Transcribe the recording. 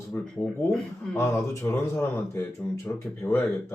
모습을 보고 아, 나도 저런 사람한테 좀 저렇게 배워야겠다.